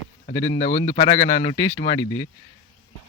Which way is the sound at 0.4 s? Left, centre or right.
Left.